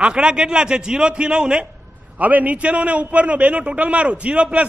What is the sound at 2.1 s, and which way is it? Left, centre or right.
A man's voice, right.